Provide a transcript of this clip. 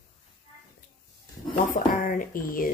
Waffle iron is.